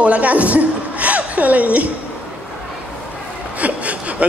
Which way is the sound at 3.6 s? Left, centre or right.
Right.